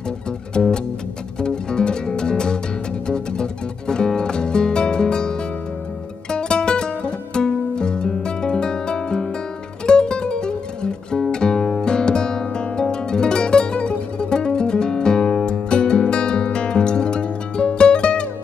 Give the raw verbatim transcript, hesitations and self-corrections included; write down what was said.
(no speech)